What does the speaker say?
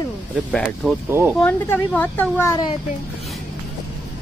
अरे बैठो तो। फोन पे तो अभी बहुत तहुआ आ रहे थे।